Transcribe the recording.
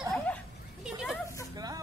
Kenapa?